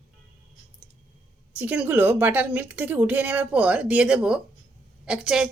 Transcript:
চিকেনগুলো butter milk থেকে উঠিয়ে নেওয়ার পর দিয়ে দেব 1 চায়ের।